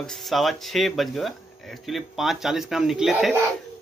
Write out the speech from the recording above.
6:15 बज गया। एक्चुअली 5:40 में हम निकले थे।